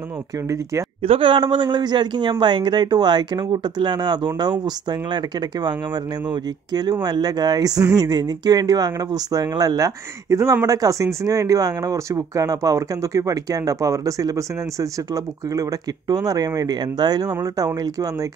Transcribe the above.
നോക്കിക്കൊണ്ടിരിക്കുക. ഇതൊക്കെ കാണുമ്പോൾ നിങ്ങൾ വിചാരിക്കും ഞാൻ ഭയങ്കരമായിട്ട് വായിക്കണ കൂട്ടത്തിലാണ്, അതുകൊണ്ടാവും പുസ്തകങ്ങൾ ഇടയ്ക്കിടയ്ക്ക് വാങ്ങാൻ വരണേന്ന്. ഒരിക്കലുമല്ല ഗായ്സ്, ഇത് എനിക്ക് വേണ്ടി വാങ്ങണ പുസ്തകങ്ങളല്ല, ഇത് നമ്മുടെ കസിൻസിന് വേണ്ടി വാങ്ങണ കുറച്ച് ബുക്കാണ്. അപ്പോൾ അവർക്ക് എന്തൊക്കെയോ പഠിക്കാനുണ്ട്. അപ്പോൾ അവരുടെ സിലബസിനനുസരിച്ചിട്ടുള്ള ബുക്കുകൾ ഇവിടെ കിട്ടുമെന്ന് അറിയാൻ വേണ്ടി എന്തായാലും നമ്മൾ ടൗണിലേക്ക് വന്നേക്ക്.